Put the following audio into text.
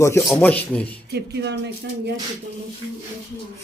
Buradaki amaç ne? Tepki vermekten gerçekten başım ağrıyor.